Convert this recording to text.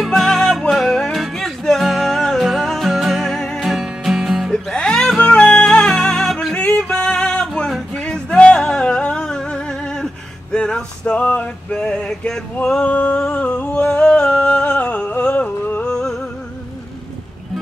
My work is done. If ever I believe my work is done, then I'll start back at one.